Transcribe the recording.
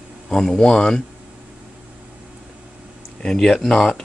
on the one and yet not